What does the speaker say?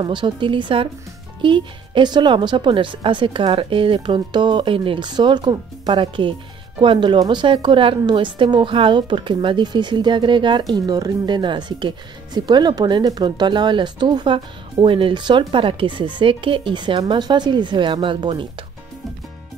Vamos a utilizar y esto lo vamos a poner a secar de pronto en el sol para que cuando lo vamos a decorar no esté mojado, porque es más difícil de agregar y no rinde nada. Así que si pueden lo ponen de pronto al lado de la estufa o en el sol para que se seque y sea más fácil y se vea más bonito.